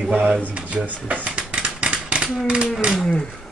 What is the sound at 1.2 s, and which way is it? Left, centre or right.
Scissors, right.